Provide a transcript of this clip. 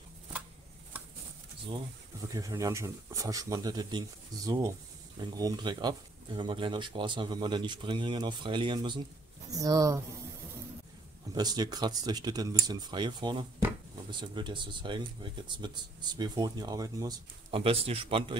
So, wirklich schon ganz schön verschmantete Ding. So, den groben Dreck ab. Wenn wir gleich noch Spaß haben, wenn wir dann die Springringe noch freilegen müssen. So. Am besten ihr kratzt euch das dann ein bisschen frei hier vorne. War ein bisschen blöd jetzt zu zeigen, weil ich jetzt mit zwei Pfoten hier arbeiten muss. Am besten ihr spannt euch